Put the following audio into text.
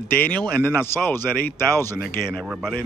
Daniel, and then I saw it was at 8,000 again, everybody.